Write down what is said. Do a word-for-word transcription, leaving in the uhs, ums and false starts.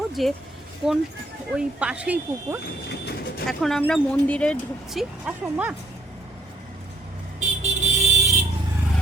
যে কোন ওই পাশেই পুকুর। এখন আমরা মন্দিরে ঢুকছি। আসো মা।